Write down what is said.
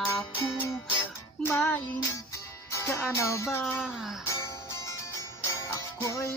Kumain ka na ba? Ako'y